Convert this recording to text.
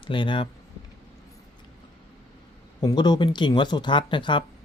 เลยนะครับ ผมก็ดูเป็นกิ่งวัดสุทัศน์นะครับ